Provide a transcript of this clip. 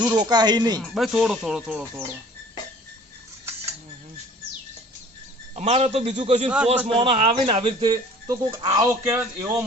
રોકા હી નહીં. ભાઈ, થોડો થોડો થોડો થોડો. અમારે તો બીજું કશું પોસ મોણા આવે ને આવી રીતે તો કોઈક આવો કે એવો.